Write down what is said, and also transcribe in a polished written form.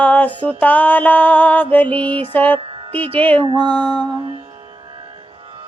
सुता लागली सक्ती जेव्हा.